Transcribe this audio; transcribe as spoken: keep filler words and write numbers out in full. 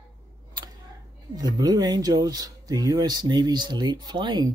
The Blue Angels, the U S Navy's elite flying